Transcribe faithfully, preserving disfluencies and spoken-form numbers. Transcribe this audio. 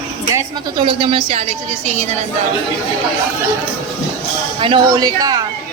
Guys, matutulog naman si Alex. Gisingin na lang daw. Ano, huli ka?